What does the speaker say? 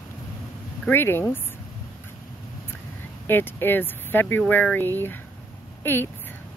Greetings. It is February 8th.